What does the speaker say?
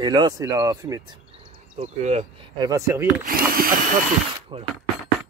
Et là, c'est la fumette. Donc, elle va servir à tracer. Voilà.